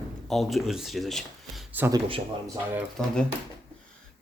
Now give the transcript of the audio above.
Alıcı özü seçəcək. Sanitar qovşaqlarımız ayrı-ayrılıqdadır.